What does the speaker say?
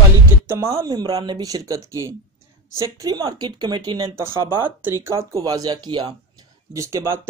वाली के तमाम मेम्बरान ने भी शिरकत की। Secretary market committee ने इंतखाबात तरीक़ात को वाज़ेह किया, जिसके बाद।